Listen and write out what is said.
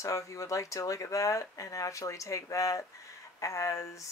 So if you would like to look at that and actually take that as